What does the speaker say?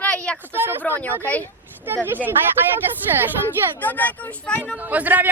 I jako coś obronię, okej? A jak ja strzelę? Dodaj jakąś fajną. Pozdrawiam.